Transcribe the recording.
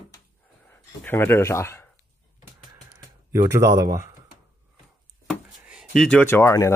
看看这是啥？有知道的吗？1992年的。